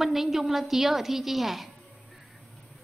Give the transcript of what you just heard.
Mình nên dùng là chia ở thì chi hả?